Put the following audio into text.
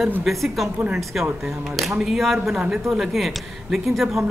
Basic components क्या होते हैं हमारे? हम ER बनाने तो लगे हैं, लेकिन जब हम